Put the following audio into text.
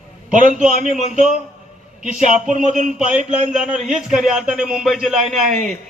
परंतु आम्ही म्हणतो की शहापूरमधून पाईपलाईन जाणार हीच खरी अर्थाने मुंबईची लाईन आहे.